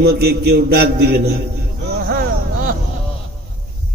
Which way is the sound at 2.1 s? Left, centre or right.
Right.